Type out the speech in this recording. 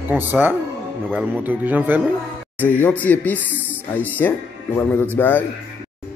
Konsa, nou pral montre w kijan m fè l wi. Se yon ti epis ayisyen, nou pral mete yon ti bagay.